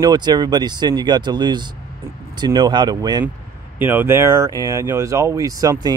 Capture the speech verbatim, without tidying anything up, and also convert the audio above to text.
Know it's everybody's sin. You got to lose to know how to win, you know, there. And, you know, there's always something.